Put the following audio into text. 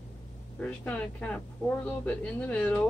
We're just going to kind of pour a little bit in the middle.